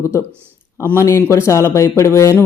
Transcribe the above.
అమ్మ నేను కూడా చాలా భయపడిపోయాను.